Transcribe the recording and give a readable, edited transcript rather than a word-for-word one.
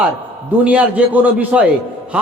দুনিয়ার যে কোনো বিষয়ে।